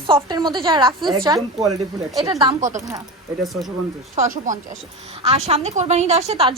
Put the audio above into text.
সফটের মধ্যে যারা রাফ ইউজ চান, একদম কোয়ালিটি ফুল। এটার দাম কত ভাইয়া? এটা 650। 650। আর সামনে কোরবানি ঈদ আসছে, তার।